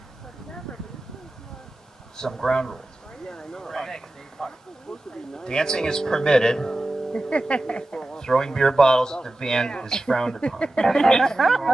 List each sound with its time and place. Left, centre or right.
2.1 s speech: centre
3.3 s a sound: centre
5.3 s speech: centre
11.3 s speech: centre